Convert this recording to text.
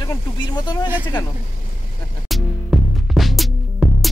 এরকম টুপির মতন হয়ে গেছে কেন?